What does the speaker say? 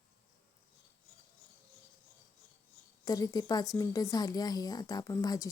तर इथे 5 मिनटं झाली आहे. आता आपण भाजी.